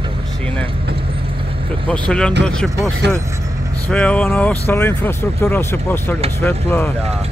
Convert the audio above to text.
površine. Pretpostavljam da će posle sve ona ostala infrastruktura se postavlja, svetla. Da.